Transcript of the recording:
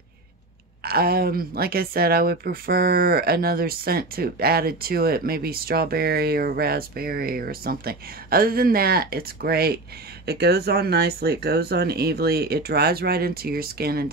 Like I said, I would prefer another scent to added to it, maybe strawberry or raspberry or something. Other than that, it's great. It goes on nicely. It goes on evenly. It dries right into your skin and